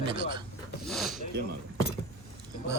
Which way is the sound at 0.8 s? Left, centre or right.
Centre.